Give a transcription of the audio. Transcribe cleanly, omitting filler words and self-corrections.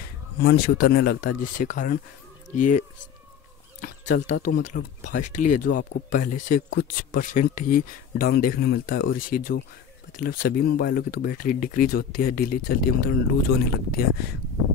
मन से उतरने लगता है, जिसके कारण ये चलता तो मतलब फास्टली है जो आपको पहले से कुछ परसेंट ही डाउन देखने मिलता है। और इसकी जो मतलब सभी मोबाइलों की तो बैटरी डिक्रीज होती है, डिले चलती है, मतलब लूज होने लगती है।